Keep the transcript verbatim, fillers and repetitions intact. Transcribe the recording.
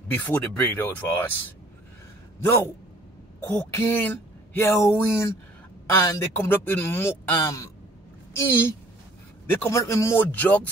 Before they bring it out for us. No, cocaine, heroin, and they come up in more, um, E, they come up with more drugs.